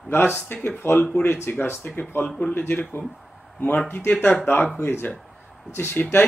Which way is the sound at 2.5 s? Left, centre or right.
Left.